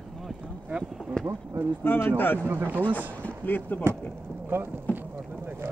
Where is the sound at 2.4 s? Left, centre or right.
Right.